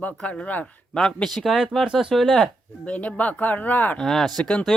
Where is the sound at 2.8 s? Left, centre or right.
Centre.